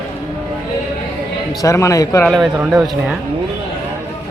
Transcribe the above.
సరే, మన ఎక్కువ రాలేవైతే రెండే వచ్చినాయా?